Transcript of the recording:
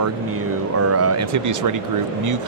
ARG-MEU or Amphibious Ready Group MEU.